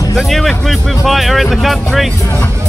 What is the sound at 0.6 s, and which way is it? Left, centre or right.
Speech, centre.